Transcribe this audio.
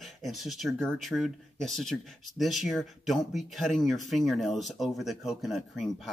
And Sister Gertrude, yes, Sister, this year, don't be cutting your fingernails over the coconut cream pie.